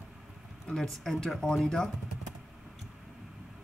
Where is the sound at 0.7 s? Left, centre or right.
Centre.